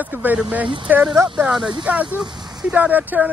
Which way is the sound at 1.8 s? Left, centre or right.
Right.